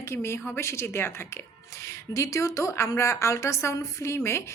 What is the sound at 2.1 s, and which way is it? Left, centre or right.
A woman's voice, left.